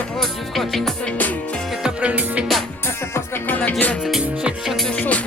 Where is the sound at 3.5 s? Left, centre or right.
Left.